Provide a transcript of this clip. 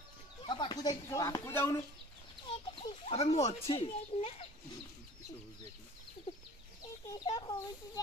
ପାଖକୁ ଯାଉନୁ। ଆବେ ମୁଁ ଅଛି।